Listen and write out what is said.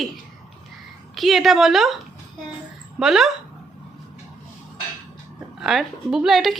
কি এটা বলো, বলো। আর বুবলা এটা কি?